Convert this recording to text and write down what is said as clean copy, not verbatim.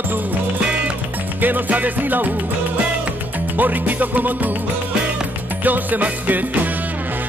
Tú, que no sabes ni la U, borriquito como tú, yo sé más que tú.